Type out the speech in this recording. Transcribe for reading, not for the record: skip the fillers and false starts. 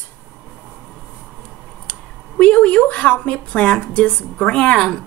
Will you help me plant this grand